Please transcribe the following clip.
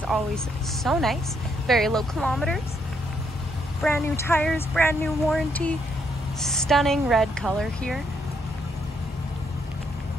Always so nice. Very low kilometers. Brand new tires, brand new warranty. Stunning red color here.